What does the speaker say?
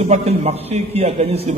Pas quel marché qui a gagné ce.